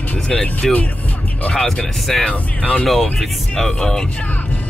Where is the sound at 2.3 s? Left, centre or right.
Left.